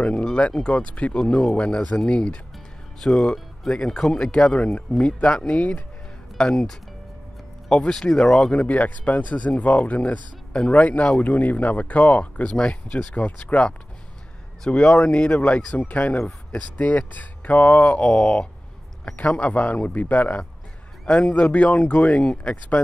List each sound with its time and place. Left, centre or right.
0.0 s speech: centre
6.5 s speech: centre
8.5 s speech: left
14.8 s speech: centre
15.7 s speech: left
17.9 s speech: centre
19.1 s speech: left
21.0 s a man's voice: centre